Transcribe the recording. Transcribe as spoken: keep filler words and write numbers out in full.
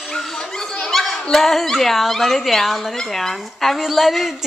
Let it down, let it down, let it down. I mean, let it